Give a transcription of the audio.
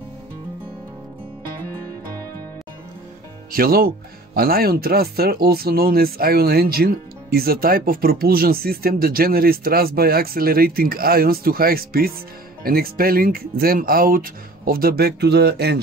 Hello! An ion thruster, also known as ion engine, is a type of propulsion system that generates thrust by accelerating ions to high speeds and expelling them out of the back to the engine.